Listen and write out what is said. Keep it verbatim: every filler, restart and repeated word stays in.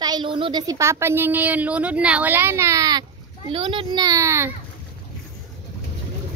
Tay, lunod na si Papa niya ngayon. Lunod na, wala na. Lunod na.